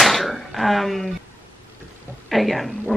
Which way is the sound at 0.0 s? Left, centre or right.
Centre.